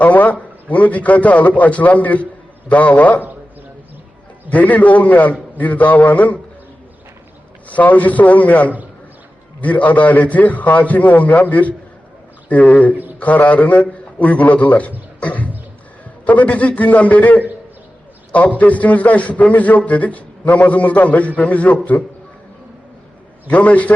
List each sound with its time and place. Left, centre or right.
0.0 s a man's voice: left
4.4 s a man's voice: left
7.7 s a man's voice: left
15.2 s a sound: left
16.2 s a man's voice: left
23.5 s a man's voice: left